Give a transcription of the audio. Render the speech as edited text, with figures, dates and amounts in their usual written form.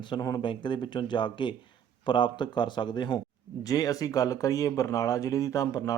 ہن بینک دے وچوں جا کے پراپت کر سکدے ہو۔ جے اسیں گل کریے برنالہ ضلعے دی تاں برنالہ۔